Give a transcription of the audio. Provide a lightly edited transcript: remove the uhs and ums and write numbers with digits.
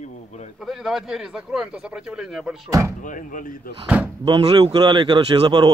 Подожди, давай двери закроем, то сопротивление большое. Два инвалида. Бомжи украли, короче, Запорожец.